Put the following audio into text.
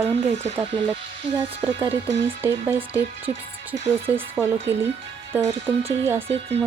घ्यायचे आपल्याला. याच प्रकारे तुम्ही step by step चिप्सची process follow केली तर तुमचेही असेच.